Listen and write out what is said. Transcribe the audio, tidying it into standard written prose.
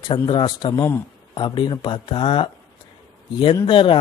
சந்திராஷ்டமம் அப்படின்னு பார்த்தா எந்த